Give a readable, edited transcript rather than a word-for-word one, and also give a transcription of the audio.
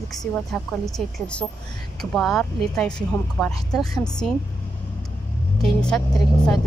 الكسيوات هكا اللي تيتلبسوا كبار، les tailles فيهم كبار حتى ل 50. كاين في هاد.